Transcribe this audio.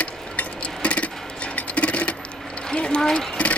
Get it, Molly.